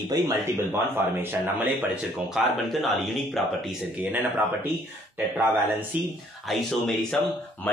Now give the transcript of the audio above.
By multiple bond formation. நம்மளே படிச்சிருக்கோம். கார்பனுக்கு 4 unique properties இருக்கு. என்னென்ன property? Tetravalency, isomerism,